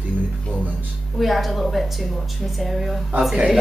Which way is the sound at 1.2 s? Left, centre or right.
Centre.